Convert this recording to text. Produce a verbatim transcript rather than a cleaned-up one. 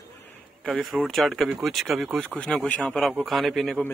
कभी फ्रूट चाट, कभी कुछ, कभी कुछ, कुछ ना कुछ यहाँ पर आपको खाने पीने को मिल।